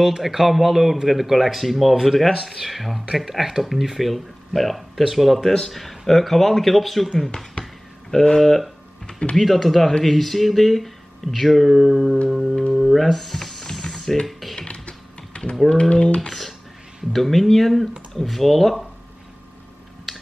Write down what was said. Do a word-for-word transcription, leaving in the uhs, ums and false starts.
Ik ga hem wel houden voor in de collectie. Maar voor de rest, ja, trekt echt op niet veel. Maar ja, het is wat dat is. Uh, ik ga wel een keer opzoeken uh, wie dat er daar geregisseerd heeft. Jurassic World Dominion. Voilà.